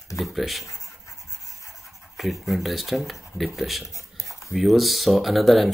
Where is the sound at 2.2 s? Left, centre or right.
Centre.